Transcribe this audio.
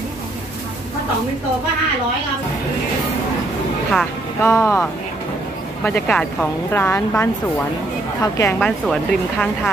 ถ้าสองเป็นโตก็500ครับ ค่ะ ก็ บรรยากาศของร้านบ้านสวนข้าวแกงบ้านสวนริมข้างทาง